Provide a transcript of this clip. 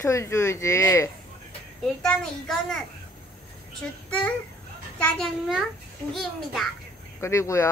줘야지. 일단은 이거는 주뜨 짜장면 고기입니다. 그리고요.